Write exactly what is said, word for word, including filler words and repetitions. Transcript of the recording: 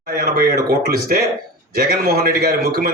ఎనభై ఏడు కోట్లు ఇస్తే జగన్మోహన్ రెడ్డి గారి ముఖ్యమంత్రి.